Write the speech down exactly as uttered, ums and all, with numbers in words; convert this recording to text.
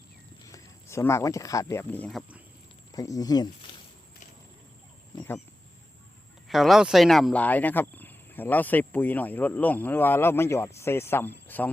ส่วนมากมันจะขาดแบบนี้นะครับ ผักอีเหียน นี่ครับ ถ้าเราใส่น้ำหลายนะครับถ้าเราใส่ปุ๋ยหน่อยลดลงหรือว่าเรามาหยอดใส่ซ้ำสอง